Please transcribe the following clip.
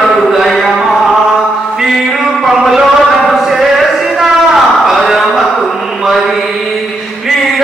హృదయమా, నీ రూపములో నన్ను చేసిన పరమ కుమ్మరి. నీ.